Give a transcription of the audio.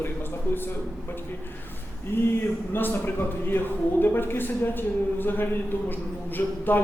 Дверима знаходяться батьки. І у нас, наприклад, є хол, де батьки сидять взагалі, то можна, ну, вже далі.